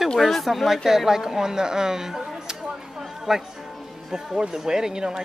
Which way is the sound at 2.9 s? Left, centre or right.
Centre.